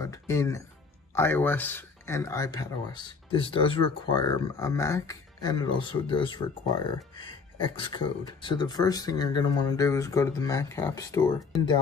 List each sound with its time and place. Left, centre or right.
0.0 s speech: centre